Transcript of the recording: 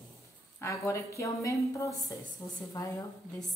Agora aqui é o mesmo processo, você vai, ó, descer.